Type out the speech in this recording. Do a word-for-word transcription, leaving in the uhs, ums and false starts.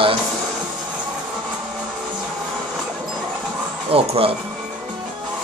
Oh crap.